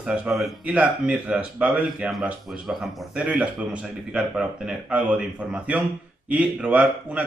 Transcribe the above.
Bubble y la Mishra's Bauble, que ambas pues bajan por 0 y las podemos sacrificar para obtener algo de información y robar una